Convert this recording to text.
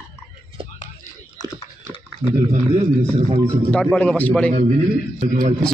முதல் பந்து மிக சிறப்பாக. டாட் பாலுங்க, ஃபர்ஸ்ட் பாலே.